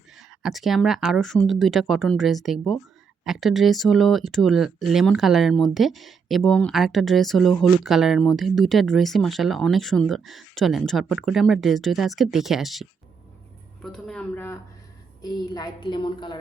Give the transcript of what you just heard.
আজকে আমরা আরও সুন্দর দুইটা কটন ড্রেস দেখব। একটা ড্রেস হলো একটু লেমন কালারের মধ্যে এবং আরেকটা ড্রেস হলো হলুদ কালারের মধ্যে। দুইটা ড্রেসই মাশাআল্লাহ অনেক সুন্দর। চলেন ঝটপট করে আমরা ড্রেস দুইটা আজকে দেখে আসি। প্রথমে আমরা এই লাইট লেমন কালারের।